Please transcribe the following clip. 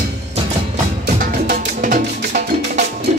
(no speech)